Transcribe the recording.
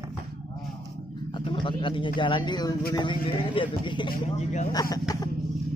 Atau tempat kadinya jalan di guliling dia tuh. Jiga.